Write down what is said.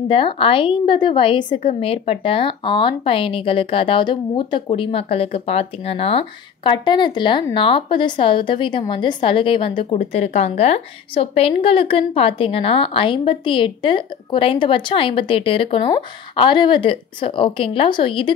இந்த 50 வயசுக்கு மேற்பட்ட ஆண் பயணிகளுக்கு, அதாவது மூத்த குடிமக்களுக்கு பார்த்தீங்கன்னா கட்டணத்தில் 40% வந்து சலுகை வந்து கொடுத்துருக்காங்க. ஸோ பெண்களுக்குன்னு பார்த்தீங்கன்னா 58, குறைந்தபட்சம் 58 இருக்கணும், 60. ஸோ ஓகேங்களா? ஸோ.